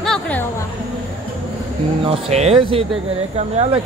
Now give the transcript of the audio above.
No creo, va. No sé si te querés cambiarle.